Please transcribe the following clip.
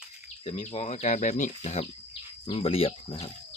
จะมีฟองอากาศแบบนี้นะครับ มันบ่เรียบนะครับ